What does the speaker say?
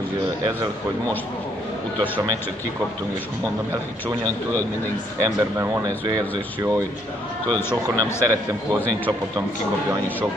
Ezzel, hogy most utolsó meccset kikaptunk, és mondom elég csúnyán, tudod, mindig emberben van ez érzés, hogy tudod, soha nem szerettem, hogy az én csapatom kikapja annyi sok.